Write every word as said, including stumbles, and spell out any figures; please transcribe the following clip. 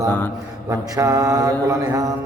లక్షాకులనిహాన్.